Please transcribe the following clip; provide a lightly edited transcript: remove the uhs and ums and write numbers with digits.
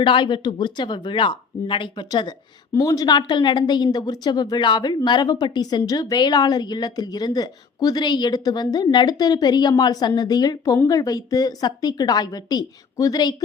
கிடாய் வெட்டு உற்சவ விழா நடைபெற்றது. 3 நாட்கள் நடந்த இந்த உற்சவ விழாவில் மரவப்பட்டி சென்று வேளாளர் இல்லத்தில் இருந்து குதிரை எடுத்து வந்து நடுத்தரு பெரியம்மாள் சன்னதியில் பொங்கல் வைத்து சக்தி கிடாய் வெட்டி குதிரைக்கு